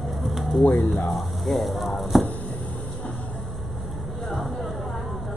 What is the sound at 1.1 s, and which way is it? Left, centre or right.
Speech, centre.